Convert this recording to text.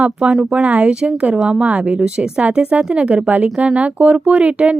આપવાનું પણ આયોજન કરવામાં આવેલું છે. સાથે સાથે નગરપાલિકાના કોર્પોરેટર.